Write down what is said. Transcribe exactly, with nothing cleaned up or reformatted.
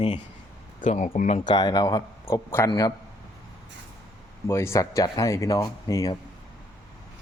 นี่เครื่องออกกำลังกายเราครับ ครบครันครับ บริษัทจัดให้พี่น้องนี่ครับ